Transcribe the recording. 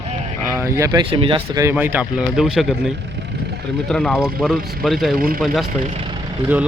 यापेक्षा मी जास्त काही माहिती आपल्याला देऊ शकत नाही. तर मित्रांनो, आवक बरीच बरीच आहे, ऊन पण जास्त आहे. व्हिडिओ.